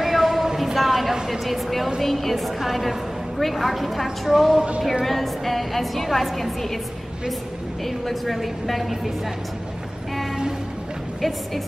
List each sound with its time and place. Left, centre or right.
0.0 s a sound: centre
1.1 s a woman's voice: centre
1.4 s a woman's voice: centre
7.8 s a woman's voice: centre
11.1 s a woman's voice: centre